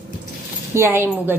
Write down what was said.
ही आहे मुगाची.